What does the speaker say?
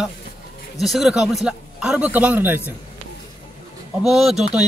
Jeswk rwkha oboni slai arbo kwbang rwnai chwng. Obo joto.